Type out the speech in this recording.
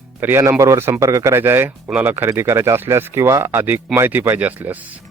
तर या नंबरवर संपर्क करायचा आहे कुणाला खरेदी करायचा असल्यास किंवा अधिक माहिती पाहिजे असल्यास.